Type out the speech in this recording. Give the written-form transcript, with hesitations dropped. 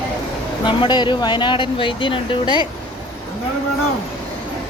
നമ്മുടെ ഒരു വയനാടൻ വൈദ്യനുണ്ട് ഇവിടെ. എന്താണ് മേഡം?